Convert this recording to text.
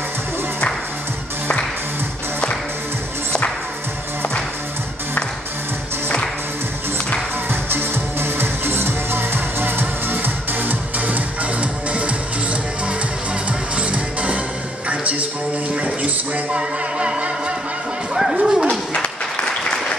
I just wanna make you sweat.